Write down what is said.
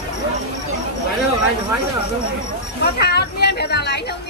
គាត់ថាអត់មាន ប្រាប់ថាឡៃនោះ។